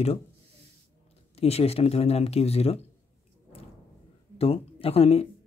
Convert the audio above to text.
Initial আমি ধরে নিলাম Q0। তো এখন আমি